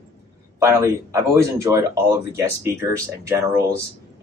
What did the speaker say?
Finally, I've always enjoyed all of the guest speakers and generals.